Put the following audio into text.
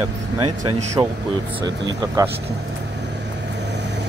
Знаете, они щелкаются, это не какашки.